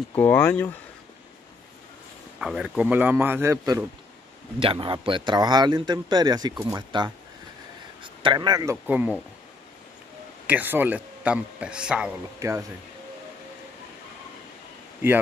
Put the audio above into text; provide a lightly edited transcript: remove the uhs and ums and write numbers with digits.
5 años. A ver cómo le vamos a hacer, pero ya no va a poder trabajar a la intemperie así como está. Es tremendo como qué soles tan pesados los que hacen. Y a